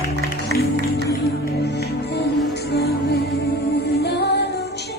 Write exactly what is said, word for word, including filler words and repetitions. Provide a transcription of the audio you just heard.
Entra nella luce.